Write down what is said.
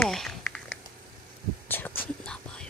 잘 굳나봐요.